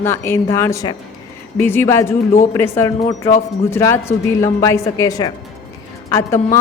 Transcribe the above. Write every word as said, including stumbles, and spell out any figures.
એંધાણ છે. બીજી બાજુ લો પ્રેશરનો ટ્રફ ગુજરાત સુધી લંબાઈ શકે છે. આ તમામ.